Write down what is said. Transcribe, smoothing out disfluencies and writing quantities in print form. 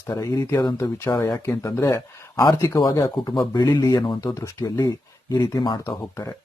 ಈ ರೀತಿಯಾದಂಥ ವಿಚಾರ ಯಾಕೆ ಅಂತಂದ್ರೆ ಆರ್ಥಿಕವಾಗಿ ಆ ಕುಟುಂಬ ಬೆಳಿಲಿ ಅನ್ನುವಂಥ ದೃಷ್ಟಿಯಲ್ಲಿ ಈ ರೀತಿ ಮಾಡ್ತಾ ಹೋಗ್ತಾರೆ.